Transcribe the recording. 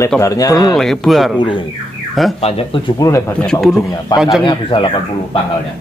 Lebarnya Tebel, lebar. 70 ini. Hah? Panjang 70 lebarnya, Pak, 70, ujungnya. Pangkalnya bisa 80 pangkalnya.